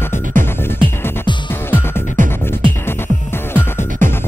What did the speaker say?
(no speech)